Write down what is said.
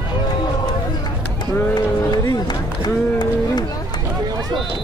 Rudy, Rudy.